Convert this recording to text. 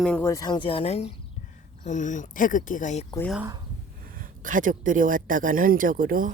대한민국을 상징하는 태극기가 있고요. 가족들이 왔다 간 흔적으로.